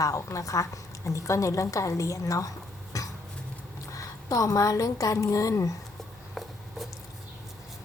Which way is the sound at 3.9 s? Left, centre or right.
Left.